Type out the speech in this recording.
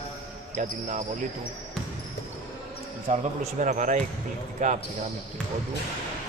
Για την βολή του. Ο Λιτσαρδόπουλος σήμερα βαράει εκπληκτικά από τη γραμμή του τριπόντου.